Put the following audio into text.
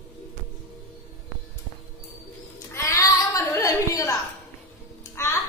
मानो मिनिगोना।